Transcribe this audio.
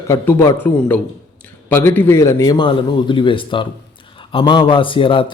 కట్టుబాట్లు ఉండవు. పగటివేళ నియమాలను వదిలివేస్తారు. అమావాస్య రాత్రి.